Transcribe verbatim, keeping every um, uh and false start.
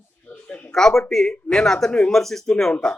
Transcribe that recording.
కాబట్టి నేను అతన్ని విమర్శిస్తూనే ఉంటా.